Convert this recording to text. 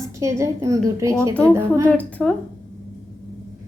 খেয়ে যাই, তুমি দুটোই খেতে দাও। ক্ষুধার্ত।